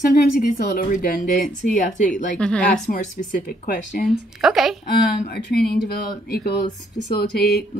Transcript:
Sometimes it gets a little redundant, so you have to like ask more specific questions. Okay. Our training develop equals facilitate.